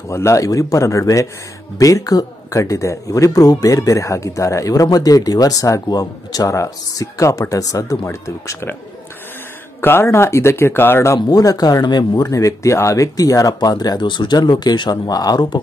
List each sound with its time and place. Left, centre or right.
0.1 s speech: left
6.5 s speech: left
9.8 s speech: left
11.2 s speech: left
12.3 s speech: left